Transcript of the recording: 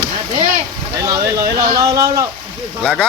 লাগা।